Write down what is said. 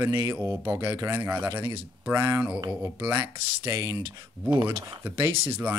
Ebony or bog oak or anything like that. I think it's brown or black stained wood. The base is lined.